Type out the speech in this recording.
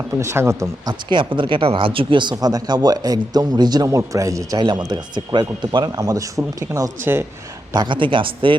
আপনাকে স্বাগতম। আজকে আপনাদেরকে একটা রাজকীয় সোফা দেখাবো একদম রিজনেবল প্রাইসে। চাইলে আমাদের কাছ থেকে ক্রয় করতে পারেন। আমাদের শোরুম ঠিকানা হচ্ছে ঢাকা থেকে আসতে।